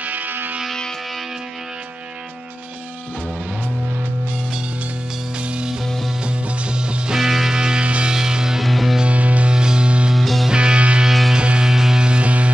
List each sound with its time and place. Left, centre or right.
0.0 s music: right
5.4 s music: right
7.2 s music: centre
7.5 s music: right
7.8 s music: right
8.1 s music: right
8.6 s music: centre
9.0 s music: right
9.5 s music: right
10.1 s music: centre
10.5 s music: right
11.6 s music: centre
12.0 s music: right
12.3 s music: right